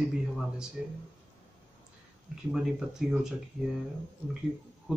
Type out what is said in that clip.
भी हवाले से उनकी मनी पतली हो चुकी है, उनकी खुद।